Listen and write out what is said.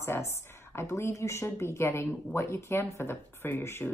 I believe you should be getting what you can for your shoes.